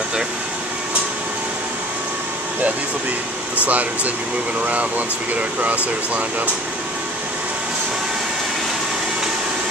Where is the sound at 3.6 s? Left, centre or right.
Right.